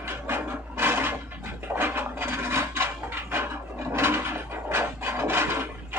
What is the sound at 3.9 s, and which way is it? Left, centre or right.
Wood, right.